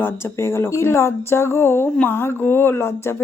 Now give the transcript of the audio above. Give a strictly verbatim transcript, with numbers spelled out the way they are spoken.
লজ্জা পেয়ে গেল। কি লজ্জা গো মা গো, লজ্জা।